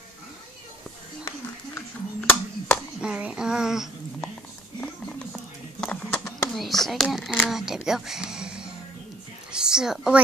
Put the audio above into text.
Alright, wait a second, there we go. So, oh wait.